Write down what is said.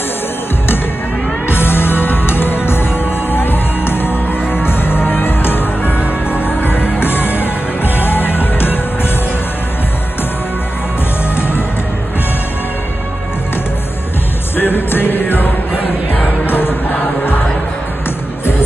17-year-old me, I know about life.